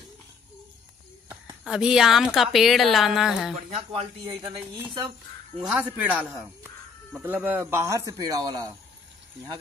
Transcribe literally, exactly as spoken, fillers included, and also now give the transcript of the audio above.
अभी आम का पेड़ लाना है। बढ़िया क्वालिटी है इतना, ये सब वहाँ से पेड़ आल है, मतलब बाहर से पेड़ आवाला यहाँ।